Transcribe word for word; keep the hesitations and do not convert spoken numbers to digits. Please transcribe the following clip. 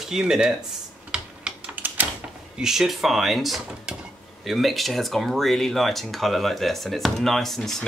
A few minutes, you should find that your mixture has gone really light in colour like this, and it's nice and smooth.